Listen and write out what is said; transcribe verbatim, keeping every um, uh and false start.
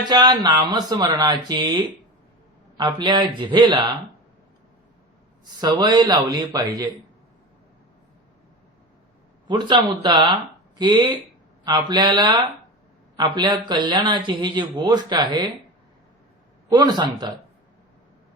नामस्मरणाची आपल्या जिभेला सवय लावली पाहिजे. पुढचा मुद्दा की आपल्याला आपल्या कल्याणाची ही जी गोष्ट आहे, कोण सांगतात?